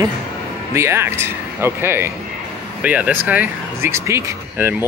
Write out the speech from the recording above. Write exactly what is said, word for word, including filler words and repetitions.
The act. Okay. But yeah, this guy, Zeke's Peak, and then more.